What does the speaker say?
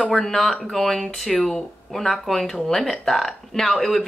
We're not going to limit that. Now, it would